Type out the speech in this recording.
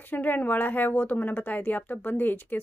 रहने वाला है वो तो मैंने बताया दिया आप तो बंधेज के।